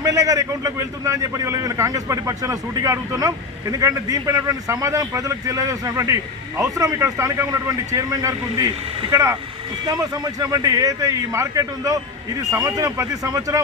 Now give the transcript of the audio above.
MLA గారి అకౌంట్లోకి వెళ్తుందా అని చెప్పి ఇవాళ కాంగ్రెస్ పార్టీ పక్షాన సూటిగా అడుగుతున్నాం. ఎందుకంటే దీనిపైనటువంటి సమాధానం ప్రజలకు తెలియజేసినటువంటి అవసరం ఇక్కడ స్థానికంగా ఉన్నటువంటి చైర్మన్ గారికి ఉంది. ఇక్కడ హుస్నాబాద్ సంబంధించినటువంటి ఏదైతే ఈ మార్కెట్ ఉందో ఇది ప్రతి సంవత్సరం.